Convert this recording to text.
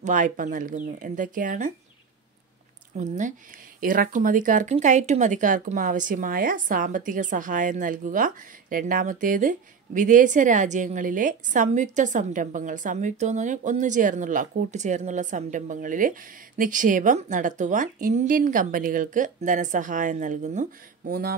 വായ്പ നൽകുന്നു. എന്തൊക്കെയാണ്? ഒന്ന്, ഇറക്കുമതിക്കാർക്കും കയറ്റുമതിക്കാർക്കും ആവശ്യമായ സാമ്പത്തിക സഹായം നൽകുക. രണ്ടാമത്തേത്, വിദേശ രാജ്യങ്ങളിലെ സംയുക്ത സംരംഭങ്ങൾ, സംയുക്തം എന്ന് പറഞ്ഞാൽ ഒന്നു ചേർന്നുള്ള, കൂട്ടുചേർന്നുള്ള സംരംഭങ്ങളിൽ നിക്ഷേപം നടത്തുവാൻ ഇന്ത്യൻ കമ്പനികൾക്ക് ധനസഹായം നൽകുന്നു. മൂന്നാം